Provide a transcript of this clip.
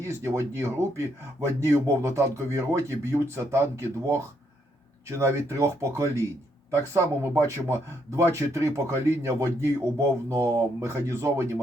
В одній групі, в одній умовно танковій роті б'ються танки двох чи навіть трьох поколінь. Так само ми бачимо два чи три покоління в одній умовно механізованій.